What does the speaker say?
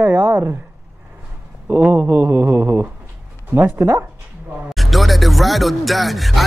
यार। ओ हो, मस्त ना। Know that they ride or die. I